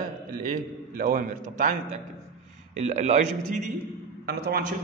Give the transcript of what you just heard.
الايه؟ الأوامر. طب تعالى نتأكد. ال IGBT دي أنا طبعا شلت.